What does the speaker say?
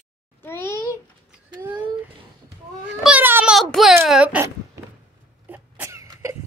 3, 2, 1. But I'm a burp.